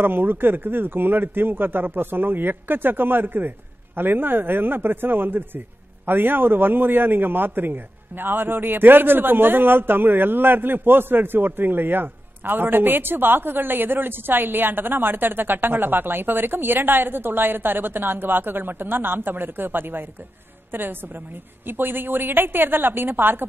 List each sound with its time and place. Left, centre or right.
0.0 s a man's voice: right